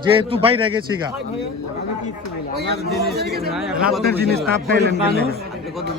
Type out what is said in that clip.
যেহেতু বাইরে গেছি গা, আপনার জিনিস না আপনি এলেন।